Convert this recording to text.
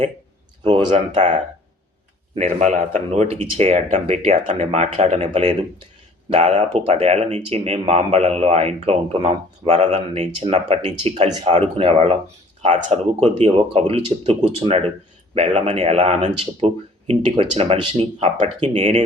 రోజంతా. నిర్మల అతని నోటికి చేయి అడ్డం పెట్టి అతన్ని మాట్లాడనివ్వలేదు. దాదాపు 10 ఏళ్ల నుంచి మేం మాంబళంలో ఆ ఇంట్లో ఉంటున్నాం. వరదను నేను చిన్నప్పటి నుంచి కలిసి ఆడుకునేవాళ్ళం. ఆ చదువు కొద్దీ ఏవో కబుర్లు చెప్తూ కూర్చున్నాడు. వెళ్ళమని ఎలా అనని చెప్పు. ఇంటికి వచ్చిన మనిషిని అప్పటికి నేనే.